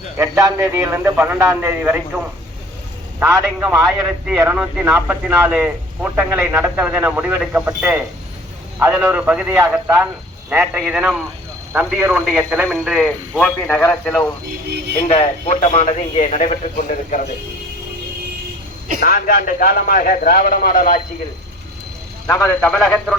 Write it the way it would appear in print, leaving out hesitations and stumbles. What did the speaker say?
8ஆம் தேதியிலிருந்து 12ஆம் தேதி வரைக்கும் நாடெங்கும் 1244 கூட்டங்களை நடத்துவதென முடிவெடுக்கப்பட்டு அதில் ஒரு பகுதியாகத்தான் நேற்றைய தினம் நம்பியூர் ஒன்றியத்திலும் இன்று கோபி நகரத்திலும் இந்த கூட்டமானது இங்கே நடைபெற்றுக் கொண்டிருக்கிறது. 4 ஆண்டு காலமாக திராவிட மாடல் ஆட்சியில் நமது தமிழகத்தினுடைய